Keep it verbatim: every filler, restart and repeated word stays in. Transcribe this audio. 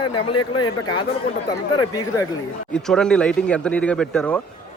నెమలీకలో ఏంటో కాదనుకుంటా తంతారు పీకుతాట్లు. ఇది చూడండి, లైటింగ్ ఎంత నీట్గా పెట్టారో.